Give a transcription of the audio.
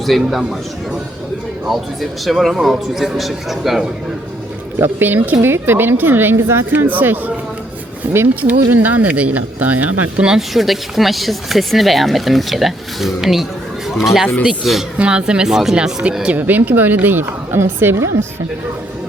650'den başlıyor. 670'e var ama 670'e küçükler var. Yok, benimki büyük ve benimkinin rengi zaten şey. Benimki bu üründen de değil hatta ya. Bak bunun şuradaki kumaşı sesini beğenmedim bir kere. Hani plastik, malzemesi plastik evet. gibi. Benimki böyle değil. Anımsayabiliyor musun?